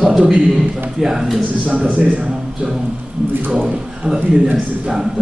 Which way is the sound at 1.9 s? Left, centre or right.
Right.